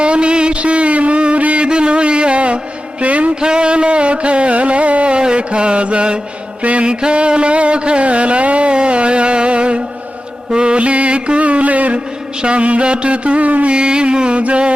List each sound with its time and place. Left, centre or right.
0.0 s a sound: right
1.6 s a sound: right
3.0 s music: right
3.4 s music: right
5.2 s mantra: right
6.6 s mantra: right
6.8 s a sound: right
10.5 s mantra: right
12.4 s music: right
13.7 s mantra: right